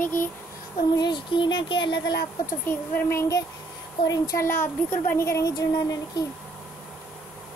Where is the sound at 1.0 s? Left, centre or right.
Left.